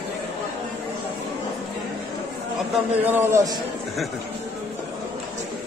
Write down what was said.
Adnan Bey merhabalar.